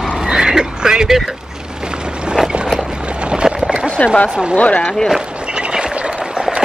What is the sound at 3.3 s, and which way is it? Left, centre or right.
Clip-clop, right.